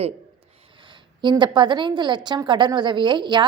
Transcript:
இந்த 15 லட்சம் கடனுதவியை யார்